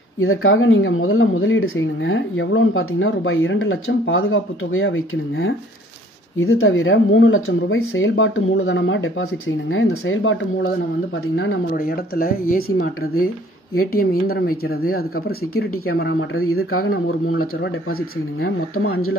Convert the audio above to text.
இதற்காக நீங்கள் முதல்ல முதலீடு செய்யணுங்க. எவ்வளோன்னு பார்த்தீங்கன்னா ரூபாய் 2 லட்சம் பாதுகாப்பு தொகையாக வைக்கணுங்க. இது தவிர 3 லட்சம் ரூபாய் செயல்பாட்டு மூலதனமாக டெபாசிட் செய்யணுங்க. இந்த செயல்பாட்டு மூலதனம் வந்து பார்த்திங்கன்னா நம்மளோட இடத்துல ஏசி மாட்டுறது, ஏடிஎம் இயந்திரம் வைக்கிறது, அதுக்கப்புறம் செக்யூரிட்டி கேமரா மாட்டுறது, இதுக்காக நம்ம ஒரு 3 லட்ச ரூபா டெபாசிட் செய்யணுங்க. மொத்தமாக 5